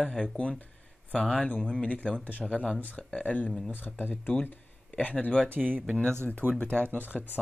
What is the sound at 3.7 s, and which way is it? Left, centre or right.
Speech, left.